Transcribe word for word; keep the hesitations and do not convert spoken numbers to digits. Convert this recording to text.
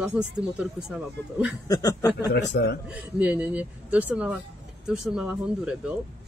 Som si tú motorku sama potom. Drž se. Nie, nie, nie. To už som mala, to už som mala Hondu Rebel.